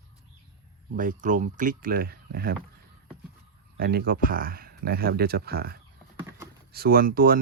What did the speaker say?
ใบกลมกลิกเลยนะครับ อันนี้ก็ผ่านะครับ เดี๋ยวจะผ่า ส่วนตัว